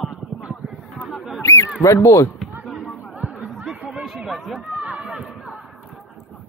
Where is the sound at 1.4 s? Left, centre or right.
Left.